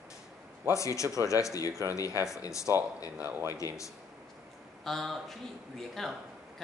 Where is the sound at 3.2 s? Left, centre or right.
Right.